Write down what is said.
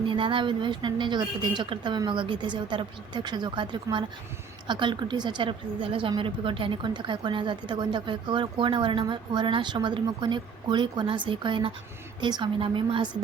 नानाविध वैष्णव जगतपतींच्या कर्तव्य मग घेतेसे अवतार प्रत्यक्ष जो खात्री कुमार अक्कलकोटी सचार प्रसिद्ध झाला स्वामी रूपी कोठे आणि कोणत्या काळी कोण्या जातीत कोणत्या काळी कोण वर्णाश्रमधर्म कोणे कुळी कोणासही कळेना ते स्वामी नामे महासिद्ध.